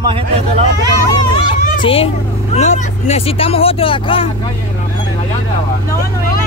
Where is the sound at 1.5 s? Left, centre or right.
Centre.